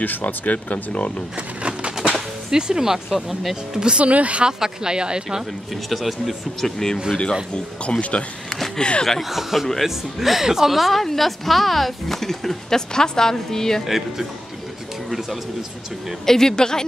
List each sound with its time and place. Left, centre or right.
0.0 s speech: left
1.6 s a sound: right
2.5 s speech: centre
4.0 s speech: right
4.5 s speech: centre
5.9 s a woman's voice: centre
6.6 s speech: centre
7.1 s speech: left
8.5 s a sound: centre
9.2 s a woman's voice: centre
13.8 s speech: centre
16.3 s speech: centre